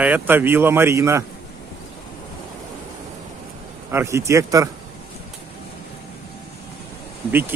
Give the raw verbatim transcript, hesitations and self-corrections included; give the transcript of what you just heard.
Это вилла Марина. Архитектор Беки.